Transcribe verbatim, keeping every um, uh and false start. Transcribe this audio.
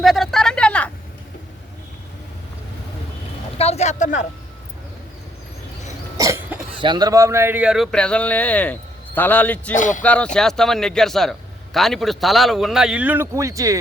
బెదిరిస్తారండి అలా పథకాలు చేస్తున్నారు. చంద్రబాబు నాయుడు గారు ప్రజల్ని స్థలాలు ఇచ్చి ఉపకారం చేస్తామని నెగ్గారు సార్. కానీ ఇప్పుడు స్థలాలు ఉన్న ఇల్లును కూల్చి.